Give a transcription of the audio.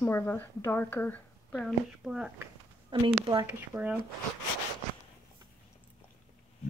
More of a darker brownish black. I mean blackish brown.